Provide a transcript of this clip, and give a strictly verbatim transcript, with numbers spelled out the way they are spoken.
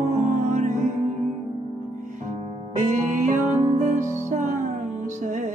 Morning, beyond the sunset.